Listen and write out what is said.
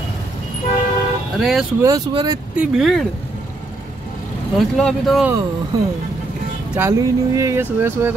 अरे सुबह सुबह इतनी भीड़, सोच लो अभी तो चालू ही नहीं हुई है ये सुबह सुबह।